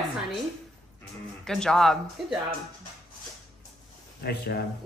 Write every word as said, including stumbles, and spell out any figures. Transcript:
Honey. Good job. Good job. Nice job.